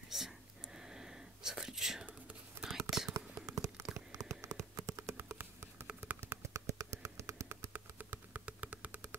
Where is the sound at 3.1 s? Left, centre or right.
Right.